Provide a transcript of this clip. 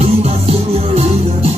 Be my senorita.